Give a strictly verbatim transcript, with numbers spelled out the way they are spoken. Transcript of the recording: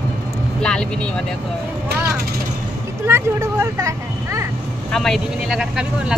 लाल भी नहीं हुआ देखो। हाँ, कितना झूठ बोलता है। हाँ, हम मेहंदी भी नहीं लगा, कभी कौन।